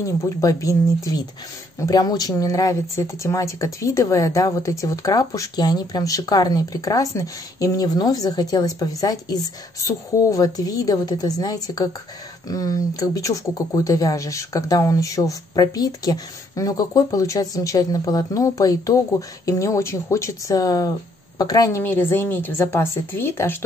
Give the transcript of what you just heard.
Какой-нибудь бобинный твид. Прям очень мне нравится эта тематика твидовая, да, вот эти вот крапушки, они прям шикарные, прекрасные, и мне вновь захотелось повязать из сухого твида, вот это, знаете, как бечевку какую-то вяжешь, когда он еще в пропитке, но какое получается замечательное полотно по итогу, и мне очень хочется, по крайней мере, заиметь в запасы твид, а что